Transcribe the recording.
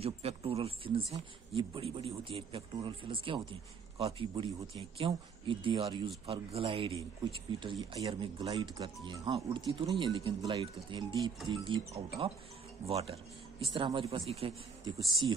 जो pectoral fins हैं ये बड़ी बड़ी होती है। पेक्टोरल फिन्स क्या होती हैं? काफ़ी बड़ी होती हैं। क्यों? ये they are use for gliding. कुछ मीटर ये एयर में ग्लाइड करती है। हाँ, उड़ती तो नहीं है लेकिन ग्लाइड करती है, leap, they leap out of water. इस तरह हमारे पास एक है, देखो सी।